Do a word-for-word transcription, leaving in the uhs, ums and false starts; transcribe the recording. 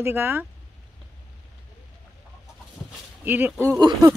어디가? 이리, 우, 우.